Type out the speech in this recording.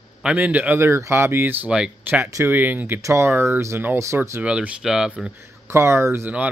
I'm into other hobbies like tattooing, guitars, and all sorts of other stuff, and cars and